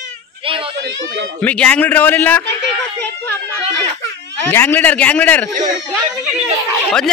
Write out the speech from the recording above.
మీ gang leader ఎవరు? Gang leader, gang leader.